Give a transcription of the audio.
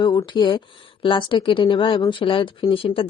উঠিয়ে লাস্টে কেটে নেবা এবং সেলাইয়ের ফিনিশিংটা।